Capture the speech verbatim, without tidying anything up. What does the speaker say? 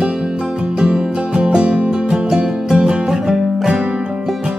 (no speech)